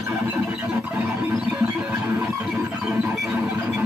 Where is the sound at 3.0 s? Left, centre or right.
Centre.